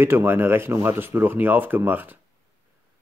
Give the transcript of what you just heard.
Quittung, eine Rechnung hattest du doch nie aufgemacht.